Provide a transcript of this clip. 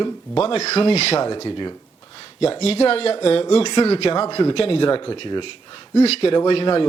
Bana şunu işaret ediyor. Ya idrar öksürürken, hapşururken idrar kaçırıyorsun. 3 kere vajinal.